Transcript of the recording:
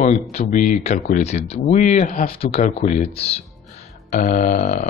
Going to be calculated. We have to calculate.